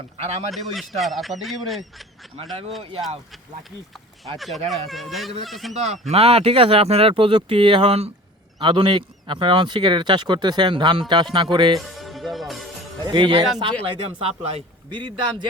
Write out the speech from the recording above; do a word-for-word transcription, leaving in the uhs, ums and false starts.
আর আমার দেবো স্টার। আর তোর কি রে? আমার ডাইবো ইয়াও লাকি। আচ্ছা দাঁড়া, আচ্ছা যাই যাবে দেখতেছেন তো। না ঠিক আছে, আপনারা প্রযুক্তি এখন আধুনিক, আপনারা এখন সিগারেট চাষ করতেছেন ধান চাষ না করে। এই যে supply them, supply. বিড়ির দাম।